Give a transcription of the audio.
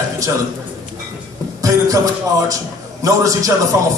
Each other. Pay the cover charge. Notice each other from afar.